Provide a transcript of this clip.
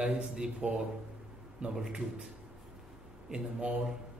The Four Noble Truths in a more